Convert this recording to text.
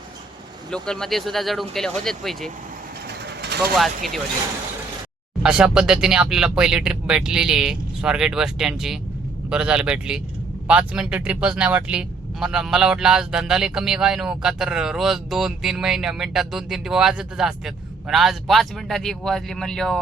लोकलमध्ये सुद्धा जडून केले होतेच पैसे. बघू आज किती होते. अशा पद्धतीने आपल्याला पहिली ट्रिप भेटलेली आहे स्वारगेट बस स्टँडची. बरं झालं भेटली. 5 मिनटं ट्रिपच नाही वाटली मला. मला वाटलं आज धंदा लय कमी काय नो का, तर रोज 2-3 महिन्या मिनिटात 2-3 वाजतच असतात, पण आज 5 मिनिटात एक वाजली म्हणले.